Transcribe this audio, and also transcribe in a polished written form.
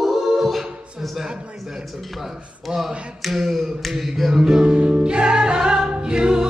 It's that too. Right. 1, 2, 3, get up. Get up, you.